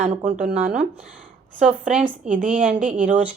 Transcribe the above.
అనుకుంటున్నాను. So friends, ఇది అండి ఈరోజు.